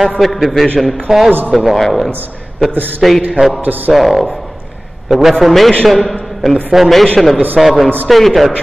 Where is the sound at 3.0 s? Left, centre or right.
Centre.